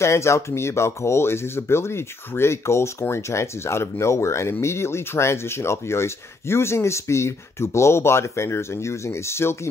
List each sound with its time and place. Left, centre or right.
0.0 s speech: left